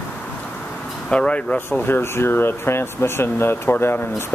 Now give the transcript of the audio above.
All right, Russell, here's your transmission tore down and inspection.